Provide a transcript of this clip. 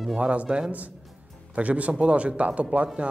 Muharaz Dance. Takže by som povedal, že táto platňa